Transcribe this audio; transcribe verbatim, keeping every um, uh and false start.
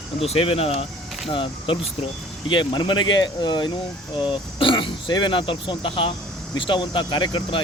ಒಂದು ಸೇವೆನ ನ- ತಲುಪಿಸಿದ್ರು. ಹೀಗೆ ಮನೆ ಮನೆಗೆ ಆ, ಏನು ಆ, ಸೇವೆನ ತಲುಪಿಸುವಂತಹ ನಿಷ್ಠಾವಂತ ಕಾರ್ಯಕರ್ತರ.